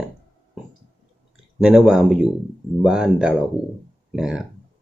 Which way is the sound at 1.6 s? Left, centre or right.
Centre.